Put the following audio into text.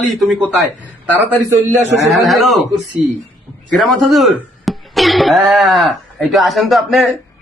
তুমি কোথায়? তাড়াতাড়ি চলে আসো। হ্যাঁ, হ্যালো। করছি। কেরামত হুজুর, হ্যাঁ, একটু আসেন তো আপনি।